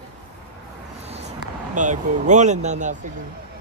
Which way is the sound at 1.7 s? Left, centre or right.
Right.